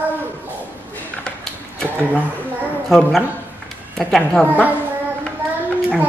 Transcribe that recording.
Cực kỳ ngon, thơm lắm, lá chanh thơm quá. Ăn.